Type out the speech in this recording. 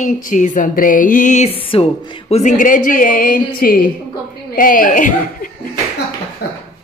André, isso. Os ingredientes. É.